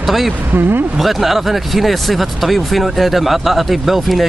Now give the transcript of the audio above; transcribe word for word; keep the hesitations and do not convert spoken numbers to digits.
الطبيب بغيت نعرف أنا فين هي صفة الطبيب وفين هو الأداء مع الأطباء وفين.